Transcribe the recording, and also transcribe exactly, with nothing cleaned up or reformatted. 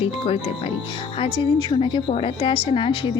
করতে পারি। আর যেদিন সোনাকে পড়াতে আসে না, সেদিন।